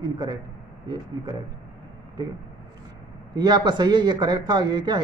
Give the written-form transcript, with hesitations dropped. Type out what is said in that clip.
Incorrect, ये incorrect, ठीक है। तो ये आपका सही है, ये करेक्ट था, ये क्या है?